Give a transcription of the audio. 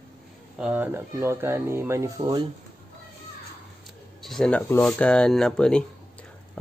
Nak keluarkan ni manifold. Saya nak keluarkan apa ni?